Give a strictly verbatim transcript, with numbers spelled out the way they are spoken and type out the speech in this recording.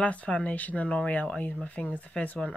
Last foundation, the L'Oreal, I use my fingers. The first one.